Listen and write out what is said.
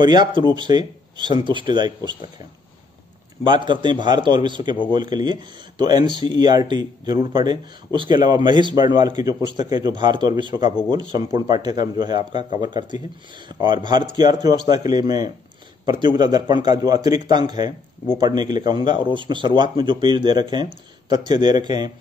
पर्याप्त रूप से संतुष्टिदायक पुस्तक है। बात करते हैं भारत और विश्व के भूगोल के लिए, तो NCERT जरूर पढ़ें। उसके अलावा महेश बर्नवाल की जो पुस्तक है जो भारत और विश्व का भूगोल संपूर्ण पाठ्यक्रम जो है आपका कवर करती है। और भारत की अर्थव्यवस्था के लिए मैं प्रतियोगिता दर्पण का जो अतिरिक्त अंक है वो पढ़ने के लिए कहूंगा, और उसमें शुरुआत में जो पेज दे रखे हैं, तथ्य दे रखे हैं।